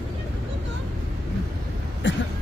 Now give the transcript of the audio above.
(no speech)